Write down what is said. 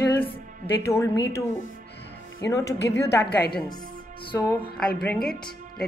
They told me to, you know, to give you that guidance. So I'll bring it.